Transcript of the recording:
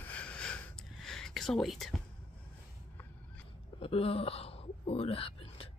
Guess I'll wait. Ugh, what happened?